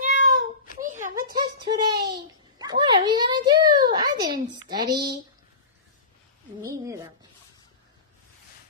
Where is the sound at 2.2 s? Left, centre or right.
Centre.